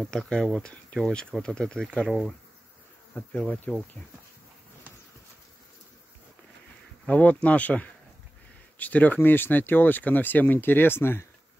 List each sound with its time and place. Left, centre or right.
0.0 s speech: centre
7.1 s speech: centre; by 11.2 s left